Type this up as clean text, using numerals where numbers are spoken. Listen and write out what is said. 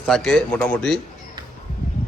থাকে মোটামুটি।